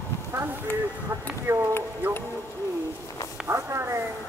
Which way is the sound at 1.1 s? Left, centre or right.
Right.